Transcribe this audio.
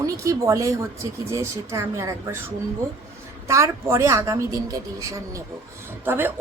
উনি কি বলে হচ্ছে কি যে সেটা আমি আর একবার শুনবো, তারপরে আগামী দিনকে ডিসিশান নেব। তবে।